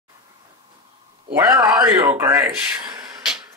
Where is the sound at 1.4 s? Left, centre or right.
Centre.